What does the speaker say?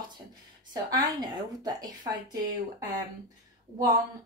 So I know that if I do one